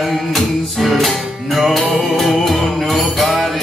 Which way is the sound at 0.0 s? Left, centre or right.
Centre.